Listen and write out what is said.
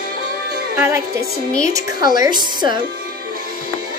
I like this nude color, so.